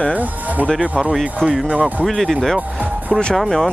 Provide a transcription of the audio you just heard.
모델이 바로 이 그 유명한 911인데요. 포르쉐 하면